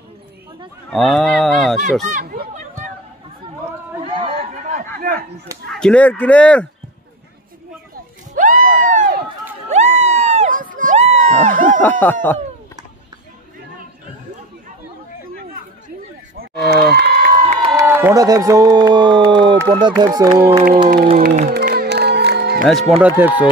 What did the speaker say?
ཤོར། Clear, clear. པོན་ཊ་ཐེབས་སོང་། པོན་ཊ་ཐེབས་སོང་། མེཆ་པོན་ཊ་ཐེབས་སོང་།